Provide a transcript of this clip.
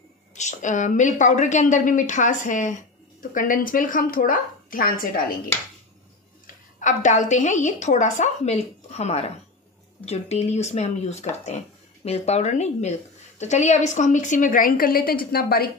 Milk powder के अंदर भी मिठास है, तो कंडेंस मिल्क हम थोड़ा ध्यान से डालेंगे। अब डालते हैं ये थोड़ा सा मिल्क हमारा जो डेली उसमें हम यूज़ करते हैं, मिल्क पाउडर नहीं, मिल्क। तो चलिए अब इसको हम मिक्सी में ग्राइंड कर लेते हैं, जितना बारीक।